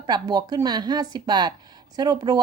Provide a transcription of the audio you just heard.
ปรับบวกขึ้นมา 50 บาท สรุปรวม